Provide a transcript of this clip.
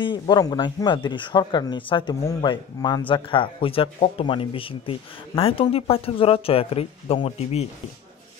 Borom gwnang Himadri Sarkar ni chaitomung bai manjakha huijak koktwmani bisingtwi. Naitongdi paithak jora choyakwrwi Dongo TV.